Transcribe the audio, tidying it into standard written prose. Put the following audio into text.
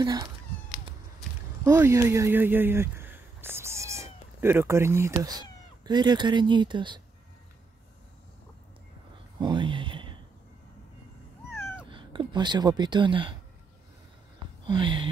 Ay, ay, ay, ay, ay, ay. Quiero cariñitos. Quiero cariñitos. Ay, ay, ay. ¿Qué pasa, guapetona? Ay, ay.